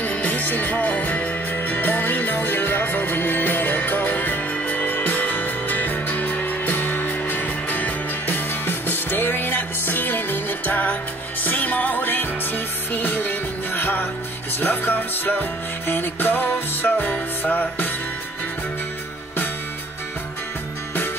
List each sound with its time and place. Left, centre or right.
0.0 s music: left